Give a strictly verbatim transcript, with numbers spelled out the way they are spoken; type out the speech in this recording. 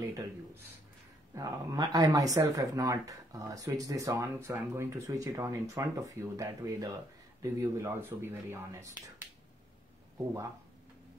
Later use. Uh, my, I myself have not uh, switched this on, so I'm going to switch it on in front of you. That way the review will also be very honest. Oh wow.